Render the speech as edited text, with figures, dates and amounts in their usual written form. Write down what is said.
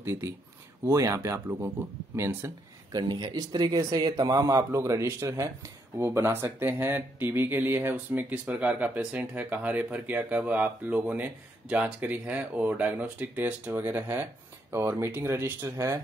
दी थी, वो यहाँ पे आप लोगों को मेंशन करनी है। इस तरीके से ये तमाम आप लोग रजिस्टर हैं वो बना सकते हैं। टीबी के लिए है, उसमें किस प्रकार का पेशेंट है, कहाँ रेफर किया, कब आप लोगों ने जांच करी है, और डायग्नोस्टिक टेस्ट वगैरह है, और मीटिंग रजिस्टर है।